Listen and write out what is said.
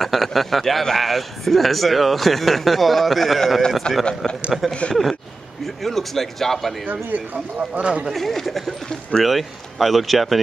Yeah, but still. It's different. You looks like Japanese. Really? I look Japanese.